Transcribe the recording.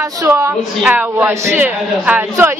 说，我是做。